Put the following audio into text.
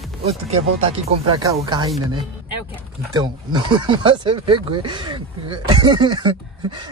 Ô, tu quer voltar aqui e comprar o carro ainda, né? É, eu quero. Então, não faça vergonha.